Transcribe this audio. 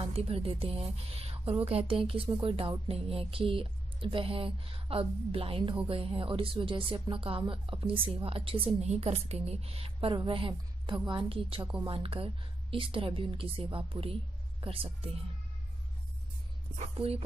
शांति भर देते हैं और वो कहते हैं कि इसमें कोई डाउट नहीं है कि वह अब ब्लाइंड हो गए हैं और इस वजह से अपना काम, अपनी सेवा अच्छे से नहीं कर सकेंगे, पर वह भगवान की इच्छा को मानकर इस तरह भी उनकी सेवा पूरी कर सकते हैं। पूरी।